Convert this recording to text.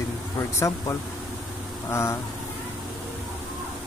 For example,